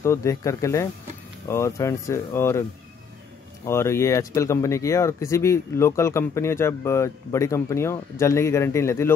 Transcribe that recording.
तो देख करके लें। और फ्रेंड्स और ये HPL company की है, और किसी भी लोकल कंपनी हो चाहे बड़ी कंपनी हो, जलने की गारंटी नहीं लेती।